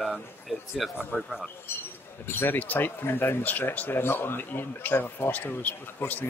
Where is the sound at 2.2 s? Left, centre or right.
Left.